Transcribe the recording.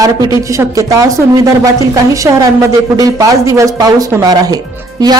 गारपिटीची शक्यता असून विदर्भातील काही शहरांमध्ये पुढील 5 दिवस पाऊस होणार आहे. या.